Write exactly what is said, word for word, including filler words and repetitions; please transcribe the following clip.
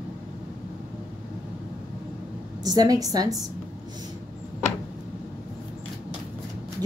Does that make sense?